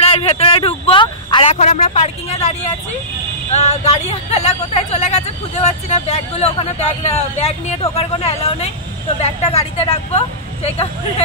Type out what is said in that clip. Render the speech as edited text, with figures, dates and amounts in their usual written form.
ভেতরে ঢুকবো। আর এখন আমরা পার্কিং এ দাঁড়িয়ে আছি। গাড়ি কোথায় চলে গেছে খুঁজে পাচ্ছি না। ব্যাগগুলো ওখানে, ব্যাগ নিয়ে ঢোকার কোনো অ্যালাউ নেই, তো ব্যাগটা গাড়িতে রাখবো সেই কারণে।